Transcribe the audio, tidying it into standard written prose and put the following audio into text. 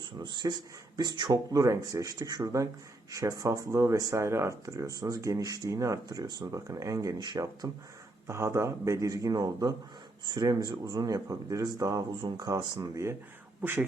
Siz. Biz çoklu renk seçtik. Şuradan şeffaflığı vesaire arttırıyorsunuz. Genişliğini arttırıyorsunuz. Bakın en geniş yaptım. Daha da belirgin oldu. Süremizi uzun yapabiliriz. Daha uzun kalsın diye. Bu şekilde.